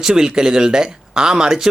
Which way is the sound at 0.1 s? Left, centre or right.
Centre.